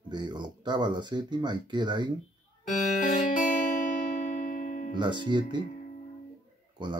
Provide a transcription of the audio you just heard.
De la octava a la séptima y queda en la 7 con la